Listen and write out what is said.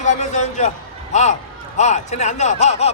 가면서 현주야. 봐, 봐. 쟤네 안 나와. 봐, 봐.